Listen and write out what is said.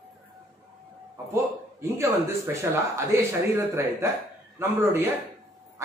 அப்போ இங்க வந்து ஸ்பெஷலா அதே சரீரத்திரயத்தை நம்மளுடைய